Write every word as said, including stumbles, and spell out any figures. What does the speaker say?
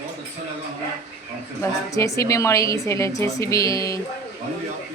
બસ JCB મળી ગઈ છે એટલે જેસીબી.